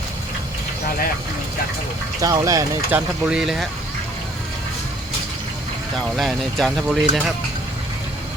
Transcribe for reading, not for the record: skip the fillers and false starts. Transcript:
เจ้าแรกที่เมืองจันทร์ครับผม เจ้าแรกในจันทบุรีเลยฮะ เจ้าแรกในจันทบุรีเลยครับ